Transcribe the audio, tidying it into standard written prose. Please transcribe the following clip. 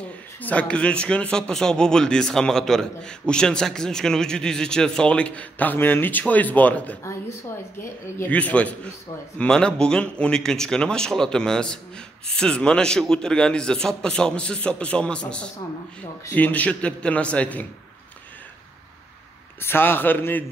8-kuni soppa sog' bo'lib bildingiz hamma qatori. O'sha 8-kuni vujudingiz ichida sog'lik taxminan necha foiz bor edi? 100%ga yetdi. 100%. 100%. Mana bugun 12-kuni mashg'ulotimiz. Siz mana shu o'tirganingizda soppa sog'misiz, soppa sog' emasmisiz? Soppa sog'man, Xudoga shukur. Endi shu yerda bitta narsa ayting. Сахарный.